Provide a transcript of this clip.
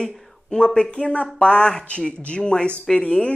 Uma pequena parte de uma experiência.